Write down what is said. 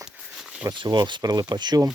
Працював з прилипачом.